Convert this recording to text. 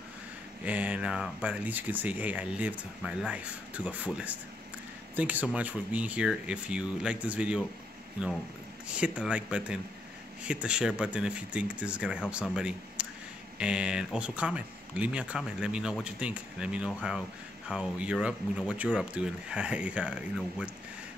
And but at least you can say, hey, I lived my life to the fullest. Thank you so much for being here. If you like this video, hit the like button, hit the share button if you think this is going to help somebody. And also comment. Leave me a comment. Let me know what you think. Let me know how you're up, you know, what you're up to, and you know what.